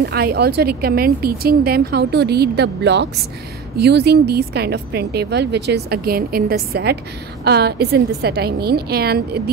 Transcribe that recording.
I also recommend teaching them how to read the blocks using these kind of printable, which is again in the set, is in the set I mean. And